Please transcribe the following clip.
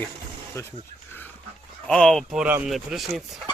Coś mi. O, poranny prysznic.